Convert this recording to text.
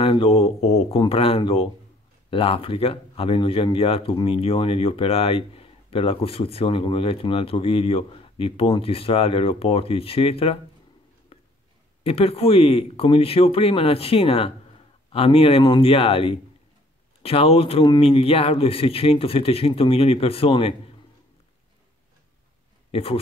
O comprando l'Africa, avendo già inviato 1 milione di operai per la costruzione, come ho detto in un altro video, di ponti, strade, aeroporti, eccetera. E per cui, come dicevo prima, la Cina ha mire mondiali, c'ha oltre 1 miliardo e 600-700 milioni di persone e forse